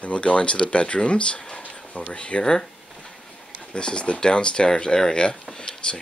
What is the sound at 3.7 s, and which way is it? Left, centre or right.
Speech, left.